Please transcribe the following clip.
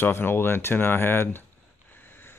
Off an old antenna I had.